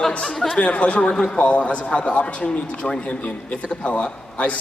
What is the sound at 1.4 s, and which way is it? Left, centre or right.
A man's voice, left.